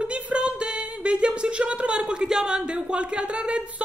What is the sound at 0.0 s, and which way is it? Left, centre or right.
Speech, right.